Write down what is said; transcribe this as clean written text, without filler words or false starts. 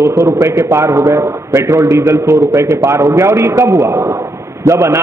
200 रुपए के पार हो गए, पेट्रोल डीजल 100 रुपए के पार हो गया। और ये कब हुआ? जब अनाज।